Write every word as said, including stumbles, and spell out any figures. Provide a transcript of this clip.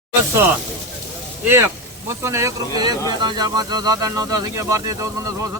બસો એક, બસો ને એક રૂપિયા, એક, બે, ત્રણ, ચાર, પાંચ, છ, સાત, આઠ, નવ, દસ, અગિયાર, બાર, તેર, ચૌદ, પંદર, સોળ.